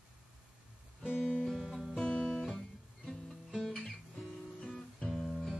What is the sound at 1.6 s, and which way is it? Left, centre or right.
Music, centre.